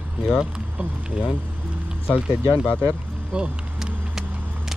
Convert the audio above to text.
Di ba? Oh. Ayan. Salted yan, butter. Oh.